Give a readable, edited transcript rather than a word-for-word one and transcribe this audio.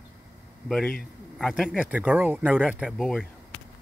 But I think that's the girl. No, that's that boy.